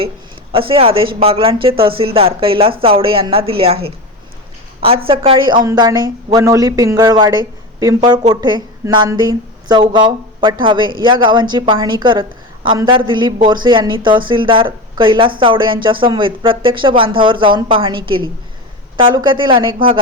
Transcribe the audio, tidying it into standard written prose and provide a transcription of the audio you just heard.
असे आदेश बागलाणचे तहसीलदार कैलास चावडे यांना दिले आहे. आज सकाळी औंदाणे, वनोली पिंगळवाडे, पिंपळकोठे, नांदिन, चौगाव, पठावे या गावांची पाहणी करत आमदार दिलीप बोरसे यांनी तहसीलदार कैलास चावडे यांच्यासमवेत प्रत्यक्ष बांधावर जाऊन पाहणी केली. तालुक्यातील अनेक भागात.